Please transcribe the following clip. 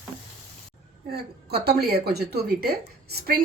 கொத்தமல்லியை கொஞ்சம் தூவிட்டு ஸ்ப்ரிங்.